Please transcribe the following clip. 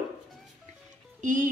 Y